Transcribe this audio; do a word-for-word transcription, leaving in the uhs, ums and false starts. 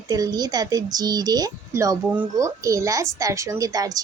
তেল দিয়ে তাতে জিরে, লবঙ্গ, এলাচ, তার সঙ্গে দারচিনি।